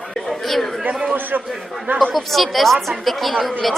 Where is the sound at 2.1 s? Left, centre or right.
Centre.